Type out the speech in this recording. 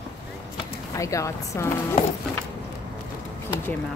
I got some PJ Masks.